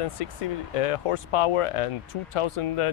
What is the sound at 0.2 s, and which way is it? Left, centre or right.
Speech, left.